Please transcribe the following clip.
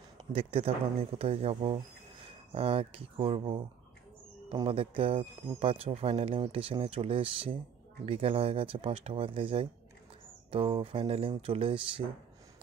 দেখতে থাকো আমি কোথায় যাব, কি করব। তোমরা দেখতে পাচ্ছ ফাইনালি আমি স্টেশনে চলে এসেছি। বিকেল হয়ে গেছে, 5টা বাজতে যাই। তো ফাইনালি আমি চলে এসেছি।